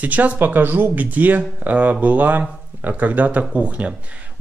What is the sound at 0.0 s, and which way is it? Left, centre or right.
Speech, right.